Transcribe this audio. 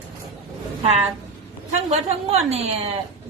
ค่ะ ทั้งเบิดทั้งมวลนี่